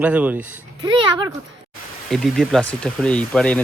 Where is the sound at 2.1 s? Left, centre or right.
Centre.